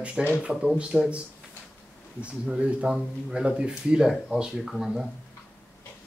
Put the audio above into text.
Stehen, verdunstet. Das ist natürlich dann relativ viele Auswirkungen. Ne?